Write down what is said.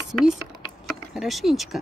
Смесь хорошенечко.